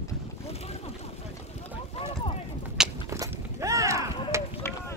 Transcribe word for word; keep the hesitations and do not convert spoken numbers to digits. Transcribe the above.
Yeah!